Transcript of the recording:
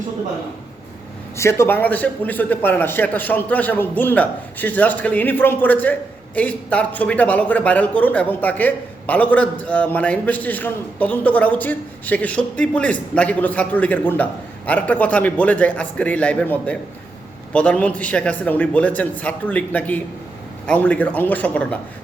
হতে পারে না। সে তো বাংলাদেশে পুলিশ হতে পারে না, সে একটা সন্ত্রাস এবং গুন্ডা। সে জাস্ট খালি ইউনিফর্ম পরেছে। এই তার ছবিটা ভালো করে ভাইরাল করুন এবং তাকে ভালো করে মানে ইনভেস্টিগেশন তদন্ত করা উচিত, সে কি সত্যি পুলিশ নাকি কোনো ছাত্রলীগের গুন্ডা। আর একটা কথা আমি বলে যাই আজকের এই লাইভের মধ্যে, প্রধানমন্ত্রী শেখ হাসিনা উনি বলেছেন ছাত্রলীগ নাকি আওয়ামী লীগের অঙ্গ সংগঠন না।